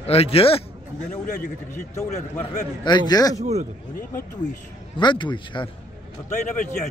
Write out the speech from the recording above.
اييه. أنا ولادي قلت لك جيت انت ولادك مرحبا بك. اييه. اش تقولوا؟ ما تدويش. ما تدويش. ها فضينا باش تجي.